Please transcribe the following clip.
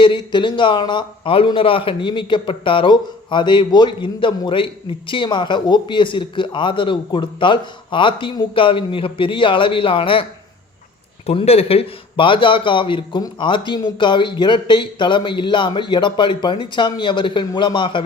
தெலுங்கானா ஆளுநராக நியமிக்கப்பட்டாரோ அதேபோல் இந்த முறை நிச்சயமாக ஓபிஎஸ்ஸிற்கு ஆதரவு கொடுத்தால் அதிமுகவின் மிகப்பெரிய அளவிலான தொண்டர்கள் பாஜகவிற்கும் அதிமுகவில் இரட்டை தலைமை இல்லாமல் எடப்பாடி பழனிசாமி அவர்கள் மூலமாக.